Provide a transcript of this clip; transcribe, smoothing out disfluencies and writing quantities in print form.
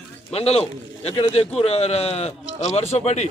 మండలం ఎక్కడైతే ఎక్కువ వర్షం పడి.